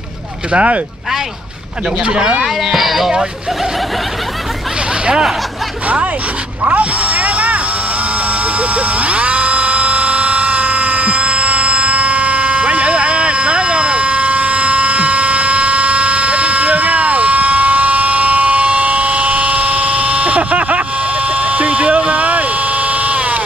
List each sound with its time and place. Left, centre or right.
0.5 s speech: right
2.0 s speech: right
2.4 s speech: centre
6.6 s a sound: right